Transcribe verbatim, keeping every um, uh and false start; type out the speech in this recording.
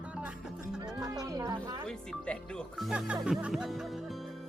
มาต้อนรับ อุ้ยสินแตกดูก